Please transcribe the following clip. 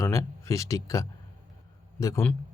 ধরনের ফিশ টিক্কা। দেখুন।